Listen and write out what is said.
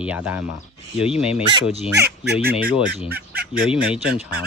鸭蛋吗？有一枚没受精，有一枚弱精，有一枚正常。